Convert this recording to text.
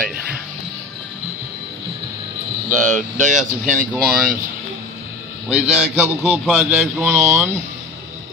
So, dug out some candy corns. We've got a couple cool projects going on.